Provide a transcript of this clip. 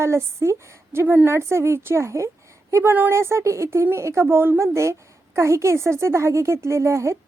लस्सी, जी भन्नाट चवीची आहे. ही बनवण्यासाठी इथे मी एका बाउलमध्ये काही केसरचे धागे घेतलेले आहेत.